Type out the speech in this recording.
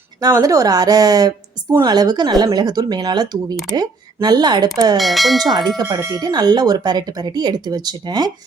நான் வந்துட்டு ஒரு அரை ஸ்பூன் அளவுக்கு நல்லா மிளகுத்தூள் மேலால் தூவிட்டு நல்லா அடுப்பை கொஞ்சம் அதிகப்படுத்திட்டு நல்லா ஒரு பெரட்டு பெரட்டி எடுத்து வச்சுட்டேன்.